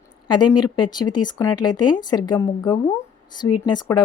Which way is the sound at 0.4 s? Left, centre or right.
Left.